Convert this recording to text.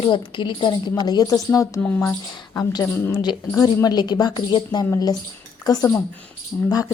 सुरुवात केली, कारण की मला येतच नव्हतं. मग आमच्या म्हणजे घरी म्हणले की भाकरी येत नाही म्हणल्यास कसं मग भाकरी.